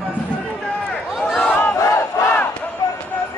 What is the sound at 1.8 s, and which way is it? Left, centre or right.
Battle cry, left.